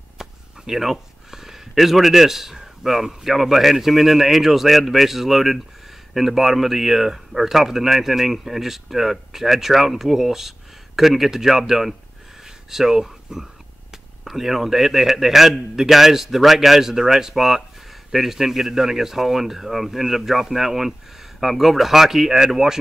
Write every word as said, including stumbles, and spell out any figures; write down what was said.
You know, is what it is. Um, got my butt handed to me. And then the Angels, they had the bases loaded in the bottom of the, uh, or top of the ninth inning, and just uh, had Trout and Pujols. Couldn't get the job done. So, you know, they, they, they had the guys, the right guys at the right spot. They just didn't get it done against Holland. Um, ended up dropping that one. Um, go over to hockey. I had the Washington.